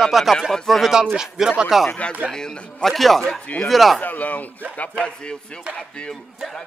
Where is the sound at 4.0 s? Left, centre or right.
Left.